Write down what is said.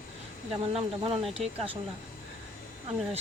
এটা আমার নামটা মনে নাই ঠিক আসলটা। আপনারা।